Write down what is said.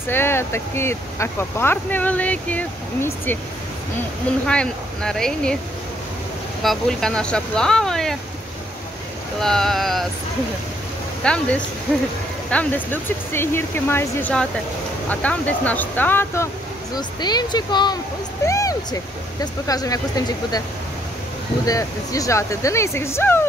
Це такий аквапарк невеликий в місті Мангайм на Рейні. Бабулька наша плаває. Клас! Там десь Любчик з цієї гірки має з'їжджати, а там десь наш тато з Устимчиком. Устимчик! Зараз покажемо, як Устимчик буде з'їжджати. Денисик, жу!